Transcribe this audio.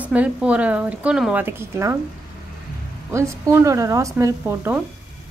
Smell போகிற வரைக்கும் நம்ம வதக்கிக்கலாம். ஒன்ஸ் பூண்டோட ரா ஸ்மெல் போட்டோம்.